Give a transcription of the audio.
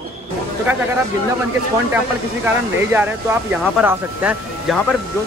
तो गाइस अगर आप वृंदावन के इस्कॉन टेम्पल किसी कारण नहीं जा रहे हैं तो आप यहाँ पर आ सकते हैं, जहाँ पर जो।